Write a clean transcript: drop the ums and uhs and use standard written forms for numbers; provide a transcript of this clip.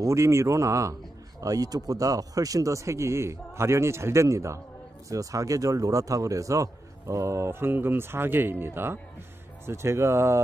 우림 1호나 이쪽보다 훨씬 더 색이 발현이 잘 됩니다. 그래서 사계절 노랗다 그래서 황금 사계입니다. 그래서 제가